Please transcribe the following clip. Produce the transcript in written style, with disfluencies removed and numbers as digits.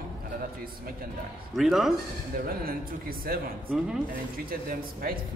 Another to his merchandise. Read on. And the remnant took his servants and entreated them spitefully.